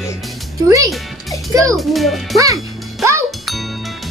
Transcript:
3, 2, 1, go!